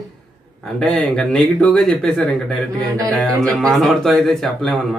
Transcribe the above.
అంటే ఇంకా నెగిటివ్ గా చెప్పేశారు, ఇంకా డైరెక్ట్ గా ఇంకా మేము మానవుడితో అయితే చెప్పలేమన్నమాట.